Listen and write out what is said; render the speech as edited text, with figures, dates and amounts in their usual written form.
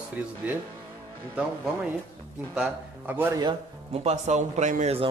Frisos dele. Então vamos aí pintar. Agora aí, ó, vamos passar um primerzão.